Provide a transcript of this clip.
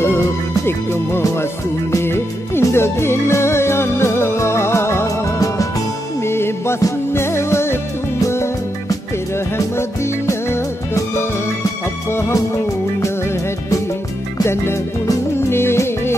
එකම අසුනේ ඉඳගෙන යනවා. මේ බස් නැවතුම පෙර හැම දිනකම අප හමු වුණ හැටි දැනගුන්නේ.